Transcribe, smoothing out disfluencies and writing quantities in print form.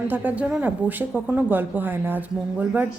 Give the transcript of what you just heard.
থাকার জন্য না বসে কখনো গল্প হয় না। আজ মঙ্গলবার।